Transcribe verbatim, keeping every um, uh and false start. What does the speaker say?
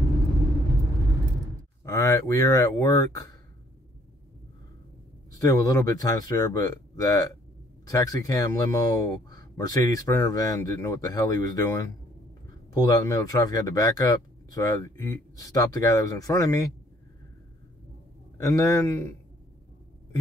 All right, we are at work. Still a little bit time spare, but that taxi cam limo Mercedes Sprinter van didn't know what the hell he was doing. Pulled out in the middle of traffic, had to back up. So I, he stopped the guy that was in front of me. And then